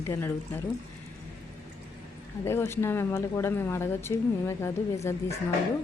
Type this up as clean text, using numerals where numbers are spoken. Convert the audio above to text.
అని అడుగుతున్నారు. అదే క్వశ్చన్ మిమ్మల్ని కూడా మేము అడగచ్చు, మేమే కాదు వీసాలు తీసిన వాళ్ళు.